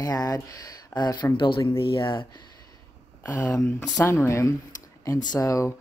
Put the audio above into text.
Had from building the sunroom. And so